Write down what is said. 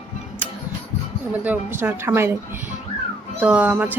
এর মধ্যে বিছানা ঠামাই নেই। তো আমার।